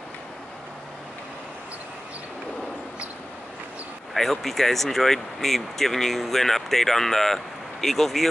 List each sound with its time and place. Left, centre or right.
4.1 s speech: centre